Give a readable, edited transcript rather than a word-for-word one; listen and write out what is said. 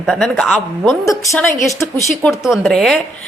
ನನಗೆ ಆ ಒಂದು ಕ್ಷಣ ಎಷ್ಟು ಖುಷಿ ಕೊಡ್ತು ಅಂದರೆ.